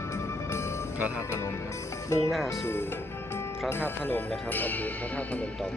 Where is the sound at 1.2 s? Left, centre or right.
Left.